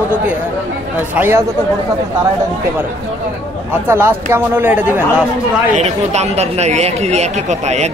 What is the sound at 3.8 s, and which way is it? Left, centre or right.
Speech, centre.